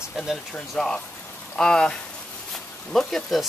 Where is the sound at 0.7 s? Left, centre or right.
Centre.